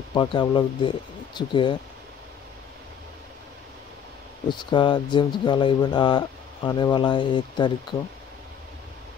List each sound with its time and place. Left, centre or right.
0.1 s speech: centre
4.5 s speech: centre